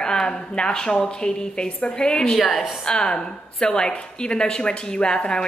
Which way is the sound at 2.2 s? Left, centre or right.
Centre.